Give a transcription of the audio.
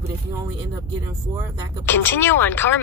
But if you only end up getting 4, that could Continue on Carmen.